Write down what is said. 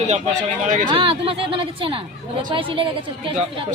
যে আপনার স্বামী মারা গেছে? হ্যাঁ, 2 মাসের বেতন দিচ্ছে না, বলে পয়সা লেগে গেছে। কিন্তু আপনার